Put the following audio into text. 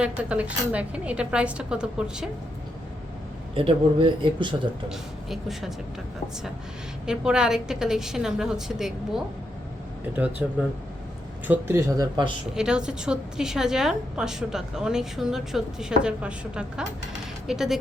একটা কালেকশন দেখেন, এটা প্রাইসটা কত পড়ছে? এটা পড়বে 21,000 টাকা। 21,000 টাকা। আচ্ছা, এরপরে আরেকটা কালেকশন আমরা হচ্ছে দেখব। এটা হচ্ছে আপনার 36,500। এটা হচ্ছে 36,500 টাকা। অনেক সুন্দর, 36,500 টাকা। এটা।